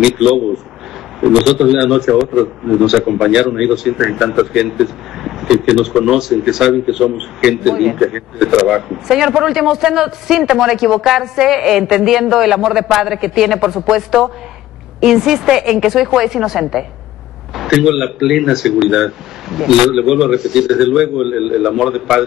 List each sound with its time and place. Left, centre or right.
1.2 s a man's voice: centre